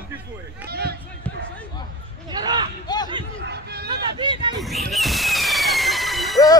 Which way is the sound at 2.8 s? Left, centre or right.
Centre.